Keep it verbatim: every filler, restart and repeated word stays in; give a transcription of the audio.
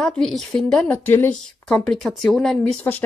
Wie ich finde. Natürlich Komplikationen, Missverständnisse.